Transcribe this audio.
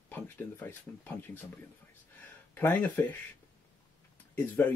Punched in the face from punching somebody in the face. Playing a fish is very